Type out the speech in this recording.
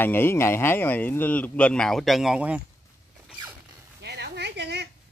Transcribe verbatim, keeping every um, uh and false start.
Ngày nghỉ ngày hái mà lên màu hết trơn ngon quá ha. Ngày nào cũng hái trơn á.